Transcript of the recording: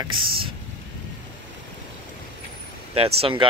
That some guy